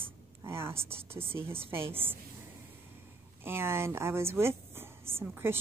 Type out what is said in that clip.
I asked to see his face. And I was with some Christians.